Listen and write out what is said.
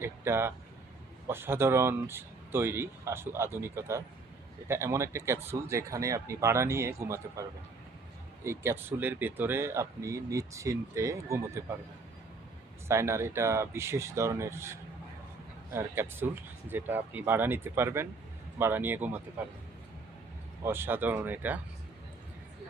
একটা অসাধারণ তৈরি আধুনিকতা। এটা এমন একটা ক্যাপসুল যেখানে আপনি ভাড়া নিয়ে ঘুমাতে পারবেন। এই ক্যাপসুলের ভেতরে আপনি নিশ্চিন্তে ঘুমোতে পারবেন। চায়নার এটা বিশেষ ধরনের ক্যাপসুল, যেটা আপনি ভাড়া নিতে পারবেন, ভাড়া নিয়ে ঘুমাতে পারবেন। অসাধারণ এটা।